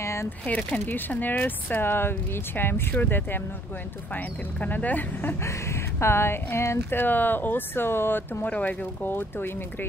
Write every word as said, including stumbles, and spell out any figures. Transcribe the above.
And hair conditioners, uh, which I'm sure that I'm not going to find in Canada. uh, and uh, also tomorrow I will go to immigration.